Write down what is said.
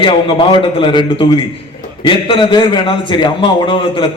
ஐயா உங்க மாவட்டத்துல 2 தொகுதி, எத்தனை பேர் வேணாலும் சரி, அம்மா உணவகத்துல.